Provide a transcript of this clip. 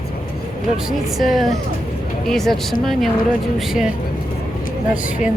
W rocznicę jej zatrzymania urodził się nasz święty.